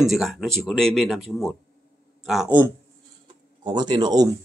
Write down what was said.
Gì cả, nó chỉ có DB 5.1. À, ôm, có cái tên là ôm.